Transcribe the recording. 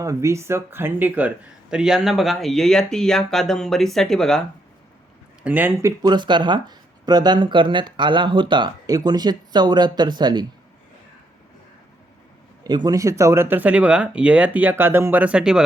वि. स. खांडेकर. तर यांना बघा ययाती या कादंबरीसाठी बघा ज्ञानपीठ पुरस्कार हा प्रदान करण्यात आला होता 1974 साली. 1974 साली बघा ययाती या कादंबरीसाठी बघा.